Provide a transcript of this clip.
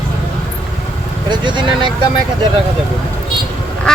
এটা যদি নেন একদম 1000 রাখা যাবে।